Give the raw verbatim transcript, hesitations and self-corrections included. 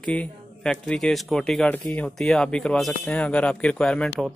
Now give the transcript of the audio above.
की फैक्ट्री के security guard की होती है। आप भी करवा सकते हैं अगर आपकी रिक्वायरमेंट हो।